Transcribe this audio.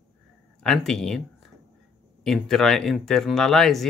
Antigen internalized.